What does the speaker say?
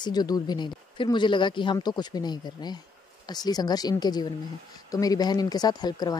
जो दूध भी नहीं दे। फिर मुझे लगा कि हम तो कुछ भी नहीं कर रहे हैं, असली संघर्ष इनके जीवन में है। तो मेरी बहन इनके साथ हेल्प करवा।